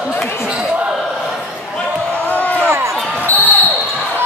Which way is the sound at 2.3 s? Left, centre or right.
Left.